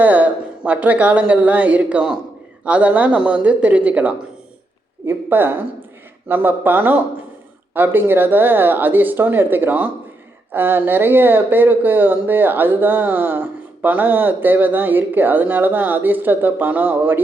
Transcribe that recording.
மற்ற காலங்கள்லாம் இருக்கும், அதெல்லாம் நம்ம வந்து தெரிஞ்சுக்கலாம். இப்போ நம்ம பணம் அப்படிங்கிறத அதிர்ஷ்டம்னு எடுத்துக்கிறோம். நிறைய பேருக்கு வந்து அதுதான் பணம் தேவை தான் இருக்குது. அதனால தான் அதிர்ஷ்டத்தை பணம்.